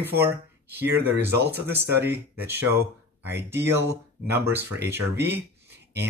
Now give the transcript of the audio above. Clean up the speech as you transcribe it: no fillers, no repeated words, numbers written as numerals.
For here are the results of the study that show ideal numbers for HRV.